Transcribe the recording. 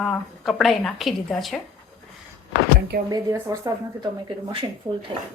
કપડાં નાખી દીધા છે, કારણ કે હવે 2 દિવસ વરસાદ નથી તો મેં કીધું મશીન ફૂલ થઈ ગયું.